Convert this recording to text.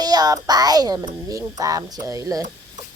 ยอมไปมันวิ่งตามเฉยเลย